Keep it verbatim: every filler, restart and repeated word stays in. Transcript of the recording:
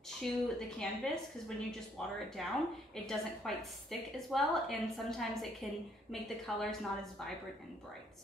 to the canvas, because when you just water it down, it doesn't quite stick as well, and sometimes it can make the colors not as vibrant and bright.